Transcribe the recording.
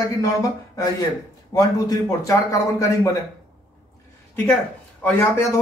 कि नॉर्मल ये 1 2 3 4 4 कार्बन का रिंग बने, ठीक है। और यहाँ पे या तो।